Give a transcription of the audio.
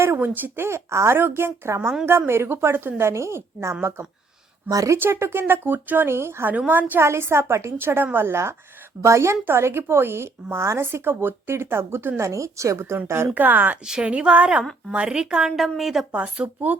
ఉంచితే ఆరోగ్యం క్రమంగా మెరుగుపడుతుందని నమ్మకం. మర్రి చెట్టు కింద కూర్చొని హనుమాన్ చాలీసా పఠించడం వల్ల భయం తొలగిపోయి మానసిక ఒత్తిడి తగ్గుతుందని చెబుతుంటారు. ఇంకా శనివారం మర్రి కాండం మీద పసుపు,